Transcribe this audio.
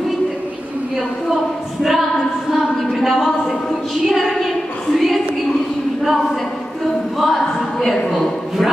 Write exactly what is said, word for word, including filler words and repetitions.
Вытерпеть умел, кто странным снам не предавался, кто черни светской не чуждался, кто в двадцать лет был.